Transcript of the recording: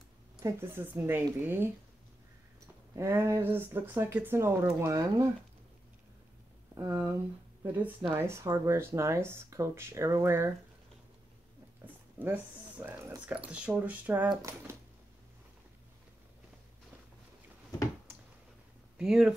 I think this is navy. And it just looks like it's an older one. But it's nice. Hardware's nice. Coach everywhere. This, and it's got the shoulder strap. Beautiful.